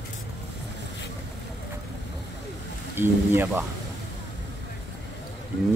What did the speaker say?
И небо.